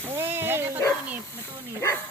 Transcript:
เดี๋ยวประตูหนีบประตูหนีบ